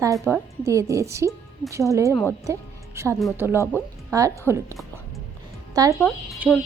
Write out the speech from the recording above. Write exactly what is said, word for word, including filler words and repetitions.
তারপর দিয়ে দিয়েছি জলের মধ্যে স্বাদ মতো লবণ আর হলুদ গুঁড়ো। তারপর ঝোল।